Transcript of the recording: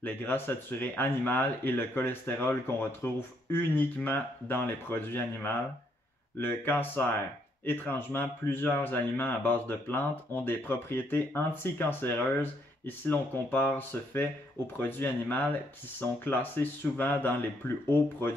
Les gras saturés animaux et le cholestérol qu'on retrouve uniquement dans les produits animaux. Le cancer. Étrangement, plusieurs aliments à base de plantes ont des propriétés anticancéreuses et si l'on compare ce fait aux produits animaux qui sont classés souvent dans les plus hauts produits.